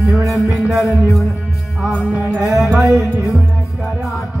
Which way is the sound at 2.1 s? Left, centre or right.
Right.